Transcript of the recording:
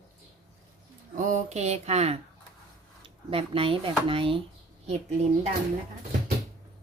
โอเคค่ะ แบบไหนแบบไหน เห็ดหลินดำนะคะ